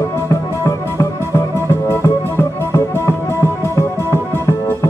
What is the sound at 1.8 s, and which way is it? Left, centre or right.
Music, left.